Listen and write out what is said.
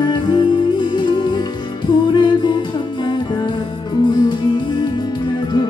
보내고 밤마다 울음이 나도.